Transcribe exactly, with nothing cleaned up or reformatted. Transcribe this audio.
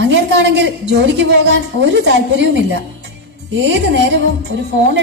അങ്ങേർക്കാണെങ്കിൽ ജോലിക്ക് പോകാൻ ഒരു താല്പര്യവുമില്ല. ഏത് നേരവും ഒരു ഫോൺ.